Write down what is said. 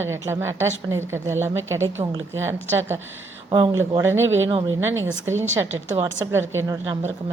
எல்லாமே அட்டாச் பண்ணியிருக்கிறது எல்லாமே கிடைக்கும் உங்களுக்கு. ஹேண்ட் ஸ்டாக் உங்களுக்கு உடனே வேணும் அப்படின்னா நீங்கள் ஸ்க்ரீன்ஷாட் எடுத்து வாட்ஸ்அப்பில் இருக்க என்னோடய நம்பருக்கு.